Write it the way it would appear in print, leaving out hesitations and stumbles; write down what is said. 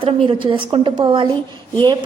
మీరు చేసుకుంటూ పోవాలి. ఏ